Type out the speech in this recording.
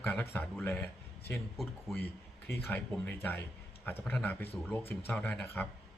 การรักษาดูแล เช่น พูดคุย คลี่คลายปมในใจ อาจจะพัฒนาไปสู่โรคซึมเศร้าได้นะครับ